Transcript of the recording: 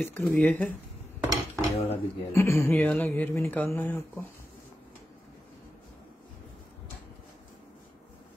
Screw ये है, ये वाला भी घेर, ये वाला घेर भी निकालना है आपको।